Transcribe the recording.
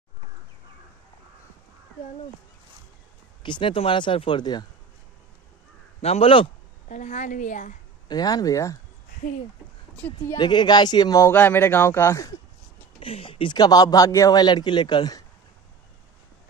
किसने तुम्हारा सर फोड़ दिया? नाम बोलो। रेहान भैया। रेहान भैया। देखिए गाइस, ये मौका है मेरे गांव का। इसका बाप भाग गया हुआ है लड़की लेकर।